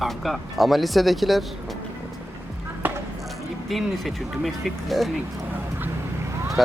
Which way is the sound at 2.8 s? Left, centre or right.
Right.